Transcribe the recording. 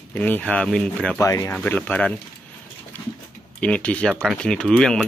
Ini Hamin berapa ini, hampir lebaran. Ini disiapkan gini dulu, yang